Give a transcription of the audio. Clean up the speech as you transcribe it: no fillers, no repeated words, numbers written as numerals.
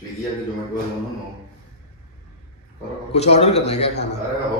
Swiggy या जोमेटो वाला no. कुछ ऑर्डर करना है क्या खाना? अरे।